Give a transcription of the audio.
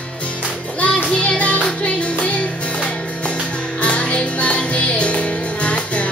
Well, I hear that old train a whistling. I hang my head, I cry.